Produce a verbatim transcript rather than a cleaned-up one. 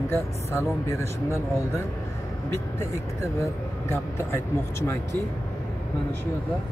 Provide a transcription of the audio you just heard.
Salom berishimdan oldin bitta ikkita bir gapni aytmoqchimanki, mana shu yerda.